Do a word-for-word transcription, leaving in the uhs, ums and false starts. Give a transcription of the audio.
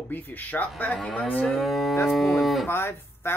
Beefy shop vac, you might say. That's pulling five thousand.